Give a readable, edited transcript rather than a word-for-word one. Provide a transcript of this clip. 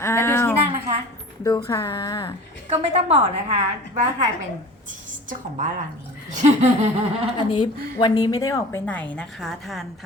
แล้วดูที่นั่งนะคะ ดูค่ะ ก็ไม่ต้องบอกนะคะ ว่าใครเป็นเจ้าของบ้านหลังนี้ อันนี้วันนี้ไม่ได้ออกไปไหนนะคะ ทาน